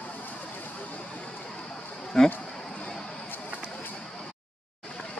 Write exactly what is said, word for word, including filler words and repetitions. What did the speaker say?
No?